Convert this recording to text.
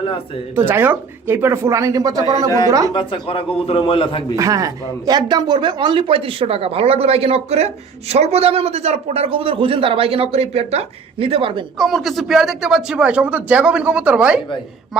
আছে। তো যাই হোক, এই পেয়ারটা ফুল রানিং ডিম বাচ্চা করানো বন্ধুরা। ডিম বাচ্চা করা কবুতরের ময়লা থাকবে। হ্যাঁ, একদম পড়বে অনলি 3500 টাকা। ভালো লাগলে বাইকে নক করে, স্বল্প দামের মধ্যে যারা পোটার কবুতর খুঁজেন তারা বাইকে নক করে এই পেয়ারটা নিতে পারবেন। কমন কিছু পেয়ার দেখতে পাচ্ছি ভাই, সম্ভবত জ্যাকোবিন কবুতর ভাই। জি ভাই।